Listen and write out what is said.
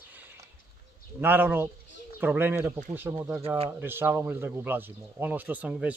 Naravno, problem je da pokušamo da ga rešavamo ili da ga ublažimo. Ono što sam već